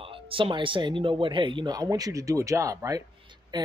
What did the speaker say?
Somebody saying, you know what, hey, you know, I want you to do a job, right?